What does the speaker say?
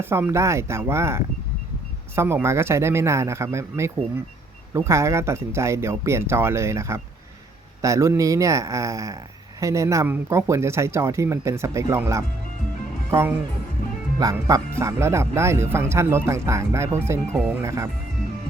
ซ่อมได้แต่ว่า ซ่อมออกมาก็ใช้ได้ไม่นานนะครับ ไม่คุ้ม ลูกค้าก็ตัดสินใจเดี๋ยวเปลี่ยนจอเลยนะครับ แต่รุ่นนี้เนี่ย ให้แนะนำก็ควรจะใช้จอที่มันเป็นสเปครองรับ กล้อง หลังปรับ 3 ระดับได้หรือฟังก์ชันรถต่างๆ ได้พวกเส้นโค้งนะครับ